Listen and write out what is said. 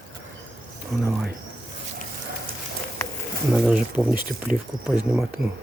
Ну давай. Надо вже повністю плівку познімати. Ну,